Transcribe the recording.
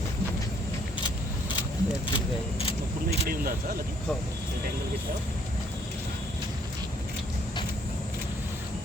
मग पुन्हा इकडे येऊन जायचं लगेच. हो. एक अँगल घेतल्यावर.